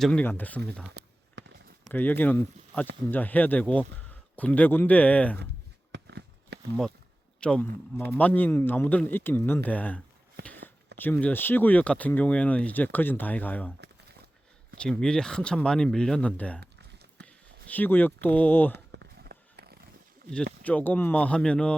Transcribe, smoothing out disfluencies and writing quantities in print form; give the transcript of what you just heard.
정리가 안 됐습니다. 여기는 아직 이제 해야 되고 군데군데 뭐 좀 많이 나무들은 있긴 있는데 지금 이제 C구역 같은 경우에는 이제 거진 다 해가요. 지금 미리 한참 많이 밀렸는데 C구역도 이제 조금만 하면은.